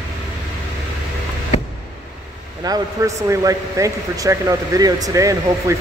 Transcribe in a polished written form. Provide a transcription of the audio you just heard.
And I would personally like to thank you for checking out the video today and hopefully